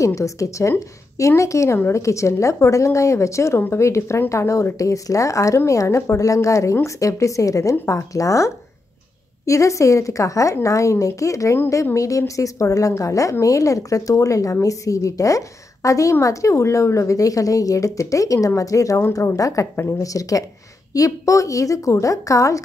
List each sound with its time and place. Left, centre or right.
0.0 s a woman's voice: left